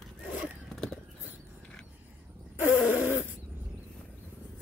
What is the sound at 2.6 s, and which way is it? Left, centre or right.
Insect, right.